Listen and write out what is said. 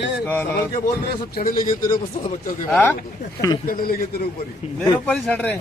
संभल के बोल रहे हैं, सब चढ़े लेंगे तेरे ऊपर, सब बच्चा से। हाँ? सब चढ़े लेंगे तेरे ऊपर ही। मेरे ऊपर ही चढ़ रहे हैं।